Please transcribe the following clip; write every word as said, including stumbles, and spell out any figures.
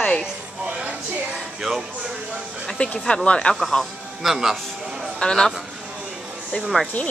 Hey. Yo. I think you've had a lot of alcohol. Not enough. Not enough? Leave a martini.